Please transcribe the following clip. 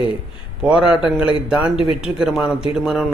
போராட்டங்களை தாண்டி வெற்றிகரமான தீர்மானம்.